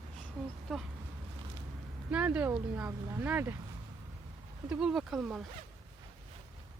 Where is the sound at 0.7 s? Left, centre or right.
Centre.